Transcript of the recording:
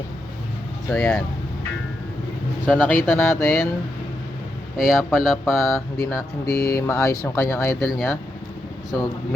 So, ayan. So, nakita natin, kaya pala pa hindi maayos yung kanyang idle niya. So,